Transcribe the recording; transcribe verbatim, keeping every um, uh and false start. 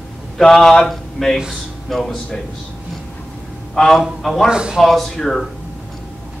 God makes no mistakes. Um, I wanted to pause here.